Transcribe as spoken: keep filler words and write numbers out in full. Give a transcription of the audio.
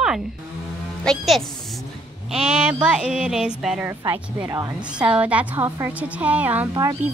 On. Like this. And but it is better if I keep it on. So that's all for today on Barbie.